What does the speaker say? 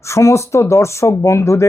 সমস্ত দর্শক বন্ধুদের।